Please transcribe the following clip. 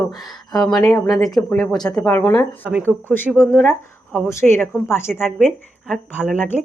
মানে আপনাদেরকে বলে বোঝাতে পারবো না। আমি খুব খুশি বন্ধুরা, অবশ্যই এরকম পাশে থাকবেন আর ভালো লাগলে।